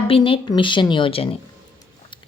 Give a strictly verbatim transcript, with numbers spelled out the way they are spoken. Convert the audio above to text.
Cabinet mission Yojana.